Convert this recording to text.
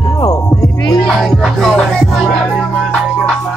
Oh, baby.